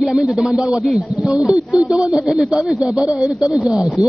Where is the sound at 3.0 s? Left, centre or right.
Left.